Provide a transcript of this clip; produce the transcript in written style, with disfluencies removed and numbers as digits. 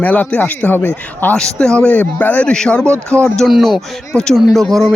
মেলাতে আসতে হবে, আসতে হবে বেলের শরবত খাওয়ার জন্য। প্রচণ্ড গরমে।